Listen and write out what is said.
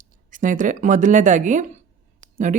ಸ್ನೇಹಿತರೆ, ಮೊದಲನೇದಾಗಿ ನೋಡಿ.